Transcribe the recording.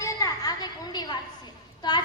હતા, આ કંઈક ઊંડી વાત છે. તો.